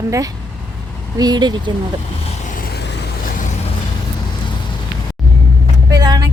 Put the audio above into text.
വീടിരിക്കുന്നത്. അപ്പോൾ ഇതാണ്.